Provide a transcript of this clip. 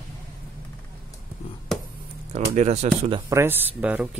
Kalau dirasa sudah press, baru